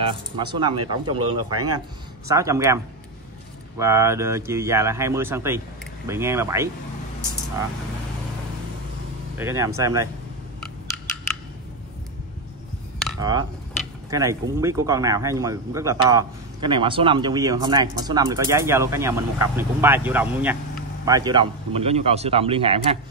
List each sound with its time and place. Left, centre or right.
0.0 s speech: centre
9.4 s speech: centre
13.2 s speech: centre